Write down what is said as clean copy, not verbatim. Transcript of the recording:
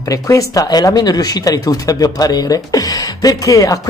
Questa è la meno riuscita di tutte a mio parere, perché a